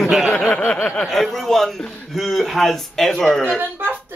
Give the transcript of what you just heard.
Everyone who has ever Given birth.